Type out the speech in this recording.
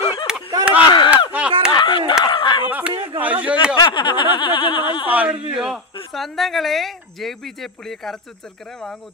அப்படியே சொந்தங்களே, ஜேபிஜே புளியை கரைச்சி வச்சிருக்கிறேன், வாங்க.